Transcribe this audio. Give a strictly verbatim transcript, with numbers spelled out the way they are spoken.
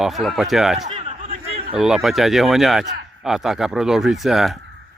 Ох, лопотять. Лопотять і гомонять. Атака продовжується.